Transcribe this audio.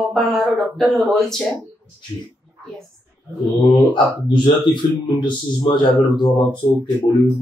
પણ મારો ડૉક્ટરનો રોલ છે. યસ. આપ ગુજરાતી ફિલ્મ ઇન્ડસ્ટ્રીઝમાં જ આગળ વધવા માંગશો કે બોલિવૂડ?